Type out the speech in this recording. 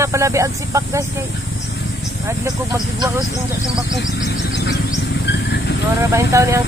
Palabi ag sipak guys kay adlok kog magigwa os unsa simbako. Ora ba taon ni ang.